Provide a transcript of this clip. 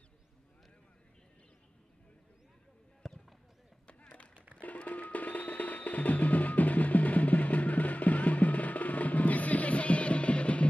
इसी के साथ।